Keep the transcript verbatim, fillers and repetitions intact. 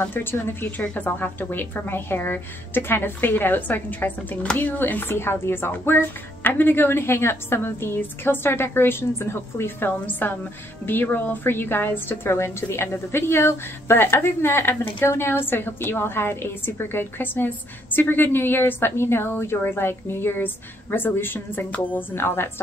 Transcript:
Month or two in the future, because I'll have to wait for my hair to kind of fade out so I can try something new and see how these all work. I'm gonna go and hang up some of these Killstar decorations and hopefully film some B-roll for you guys to throw into the end of the video. But other than that, I'm gonna go now. So I hope that you all had a super good Christmas, super good New Year's. Let me know your like New Year's resolutions and goals and all that stuff.